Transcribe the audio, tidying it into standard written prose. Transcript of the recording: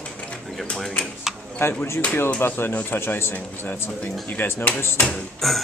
and get playing again. What did you feel about the no-touch icing? Was that something you guys noticed? Or?